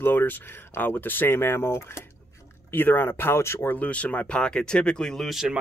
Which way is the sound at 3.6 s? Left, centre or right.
Centre.